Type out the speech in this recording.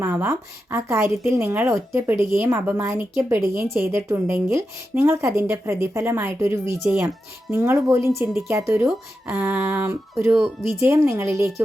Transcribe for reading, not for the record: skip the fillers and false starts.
ആവാം. ആ കാര്യത്തിൽ നിങ്ങൾ ഒറ്റപ്പെടുകയും അപമാനിക്കപ്പെടുകയും ചെയ്തിട്ടുണ്ടെങ്കിൽ നിങ്ങൾക്കതിന്റെ പ്രതിഫലമായിട്ടൊരു വിജയം, നിങ്ങൾ പോലും ചിന്തിക്കാത്തൊരു ഒരു വിജയം നിങ്ങളിലേക്ക്.